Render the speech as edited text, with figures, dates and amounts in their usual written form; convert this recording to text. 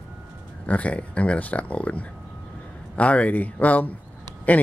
Okay, I'm gonna stop moving. Alrighty, well,